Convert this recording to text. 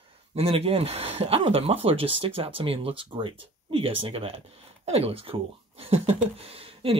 And then again, I don't know, the muffler just sticks out to me and looks great. What do you guys think of that? I think it looks cool.